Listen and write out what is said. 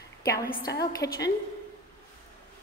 Galley style kitchen.